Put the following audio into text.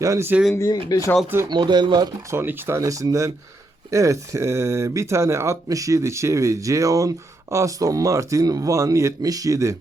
Yani sevindiğim 5-6 model var. Son iki tanesinden. Evet, bir tane 67 Chevy C10, Aston Martin One 77.